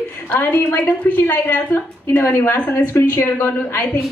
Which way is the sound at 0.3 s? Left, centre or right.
Left.